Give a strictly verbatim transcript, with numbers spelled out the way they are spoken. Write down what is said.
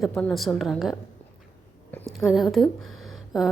இது பண்ண சொல்கிறாங்க. அதாவது.